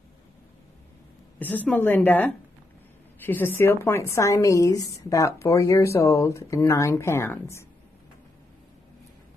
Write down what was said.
This is Melinda. She's a Seal Point Siamese, about 4 years old and 9 pounds.